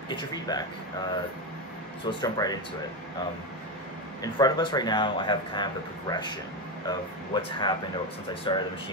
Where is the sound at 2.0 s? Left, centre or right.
Centre.